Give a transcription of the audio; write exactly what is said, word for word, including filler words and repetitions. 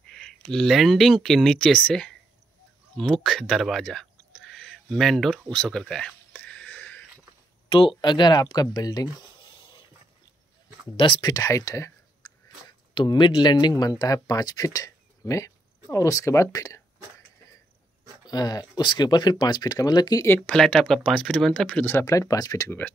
Landing के नीचे से मुख्य दरवाज़ा मेन डोर उसको करके है। तो अगर आपका बिल्डिंग दस फीट हाइट है तो मिड लैंडिंग बनता है पाँच फीट में, और उसके बाद फिर आ, उसके ऊपर फिर पाँच फीट का, मतलब कि एक फ्लैट आपका पाँच फीट बनता है, फिर दूसरा फ्लैट पाँच फीट के ऊपर।